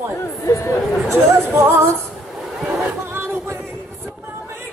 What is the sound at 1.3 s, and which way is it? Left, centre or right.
Music, right.